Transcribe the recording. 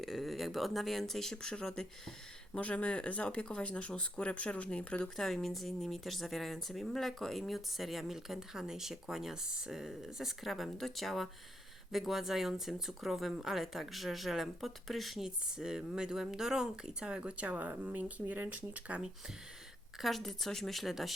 Jakby odnawiającej się przyrody. Możemy zaopiekować naszą skórę przeróżnymi produktami, między innymi też zawierającymi mleko i miód. Seria Milk and Honey się kłania ze skrabem do ciała, wygładzającym cukrowym, ale także żelem pod prysznic, mydłem do rąk i całego ciała, miękkimi ręczniczkami. Każdy coś, myślę, dla